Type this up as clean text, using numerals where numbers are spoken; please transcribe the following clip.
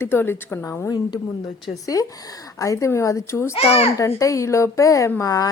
తోలించుకున్నాము ఇంటి ముందు వచ్చేసి. అయితే మేము అది చూస్తూ ఉంటుంటే ఈలోపే మా